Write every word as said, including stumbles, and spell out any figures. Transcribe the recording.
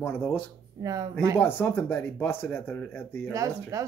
One of those. He No, my bought something that he busted at the at the uh, restaurant. that was that was.